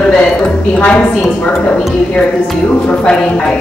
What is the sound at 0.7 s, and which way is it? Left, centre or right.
Speech, left.